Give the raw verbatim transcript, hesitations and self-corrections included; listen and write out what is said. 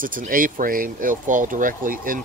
It's an A-frame, it'll fall directly